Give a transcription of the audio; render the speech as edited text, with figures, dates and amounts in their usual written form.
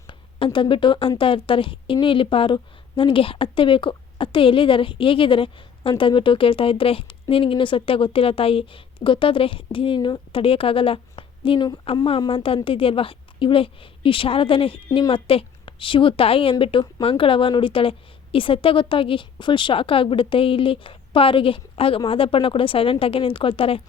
ಅಂತಂದ್ಬಿಟ್ಟು ಅಂತ ಇರ್ತಾರೆ. ಇನ್ನು ಇಲ್ಲಿ ಪಾರು, ನನಗೆ ಅತ್ತೆ ಬೇಕು, ಅತ್ತೆ ಎಲ್ಲಿದ್ದಾರೆ, ಹೇಗಿದ್ದಾರೆ ಅಂತಂದ್ಬಿಟ್ಟು ಕೇಳ್ತಾ ಇದ್ದರೆ, ನಿನಗಿನ್ನೂ ಸತ್ಯ ಗೊತ್ತಿಲ್ಲ ತಾಯಿ, ಗೊತ್ತಾದರೆ ನೀನು ತಡೆಯೋಕ್ಕಾಗಲ್ಲ. ನೀನು ಅಮ್ಮ ಅಮ್ಮ ಅಂತ ಅಂತಿದ್ಯಲ್ವ, ಇವಳೇ ಈ ಶಾರದನೇ ನಿಮ್ಮ ಅತ್ತೆ, ಶಿವು ತಾಯಿ ಅಂದ್ಬಿಟ್ಟು ಮಂಗಳವ್ವ ನುಡಿತಾಳೆ. ಈ ಸತ್ಯ ಗೊತ್ತಾಗಿ ಫುಲ್ ಶಾಕ್ ಆಗಿಬಿಡುತ್ತೆ ಇಲ್ಲಿ ಪಾರುಗೆ. ಆಗ ಮಾದಪ್ಪಣ್ಣ ಕೂಡ ಸೈಲೆಂಟಾಗಿ ನಿಂತ್ಕೊಳ್ತಾರೆ.